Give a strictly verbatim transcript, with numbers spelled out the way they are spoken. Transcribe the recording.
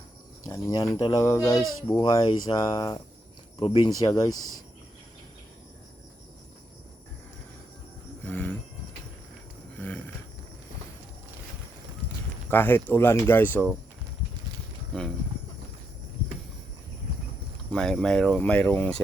Ganyan talaga guys, buhay sa probinsya guys. Hmm. Hmm. Kahit ulan guys, oh. Hmm. May mayroong mayroong.